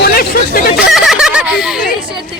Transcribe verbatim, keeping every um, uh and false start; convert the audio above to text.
ভুবনেশ্বর থেকে।